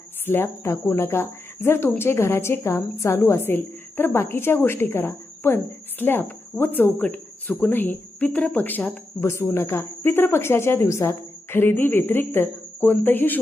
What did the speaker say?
Slab टाकू नका. जर तुमचे घराचे काम चालू असेल तर बाकीच्या गोष्टी करा, पण स्लॅब व चौकट चुकूनही पितृपक्षात बसवू नका. पितृपक्षाच्या दिवसात खरेदी व्यतिरिक्त कोणतंही.